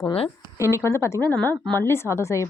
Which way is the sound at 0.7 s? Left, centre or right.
Left.